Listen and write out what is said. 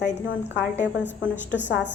ಇದ್ದೀನಿ. ಒಂದು 1/4 ಟೇಬಲ್ ಸ್ಪೂನಷ್ಟು ಸಾಸಿವೆ.